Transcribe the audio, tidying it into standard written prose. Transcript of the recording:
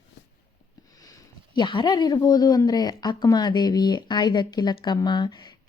ಯಾರ್ಯಾರು ಇರ್ಬೋದು ಅಂದರೆ ಅಕ್ಕಮಹಾದೇವಿ, ಆಯ್ದಕ್ಕಿ ಲಕ್ಕಮ್ಮ.